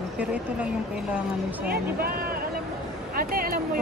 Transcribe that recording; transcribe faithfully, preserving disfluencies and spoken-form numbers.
Pero ito lang yung kailangan mo sana. Di ba, alam mo, ate, alam mo.